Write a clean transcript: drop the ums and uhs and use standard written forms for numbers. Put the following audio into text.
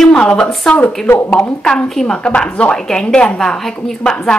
Nhưng mà nó vẫn show được cái độ bóng căng khi mà các bạn dọi cái ánh đèn vào hay cũng như các bạn ra.